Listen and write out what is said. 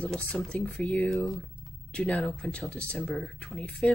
Little something for you. Do not open till December 25th.